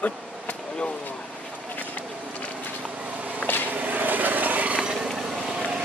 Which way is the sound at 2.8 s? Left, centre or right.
Right.